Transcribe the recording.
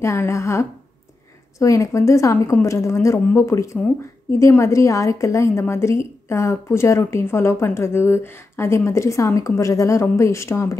அழகாக. ஸோ எனக்கு வந்து சாமி கும்பிட்றது வந்து ரொம்ப பிடிக்கும். இதே மாதிரி யாருக்கெல்லாம் இந்த மாதிரி பூஜா ரொட்டீன் ஃபாலோ பண்ணுறது, அதே மாதிரி சாமி கும்பிட்றதெல்லாம் ரொம்ப இஷ்டம் அப்படி.